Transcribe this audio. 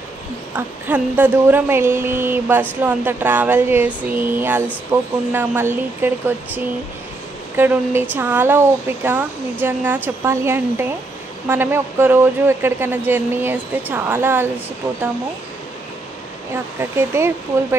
అంత దూరం వెళ్ళి బస్సులో అంత ట్రావెల్ చేసి అలసిపోకుండా మళ్ళీ ఇక్కడికి వచ్చి ఇక్కడ ఉండి చాలా ఓపిక. నిజంగా చెప్పాలి అంటే మనమే ఒక్కరోజు ఎక్కడికైనా జర్నీ చేస్తే చాలా అలసిపోతాము. అక్కకైతే పూలు.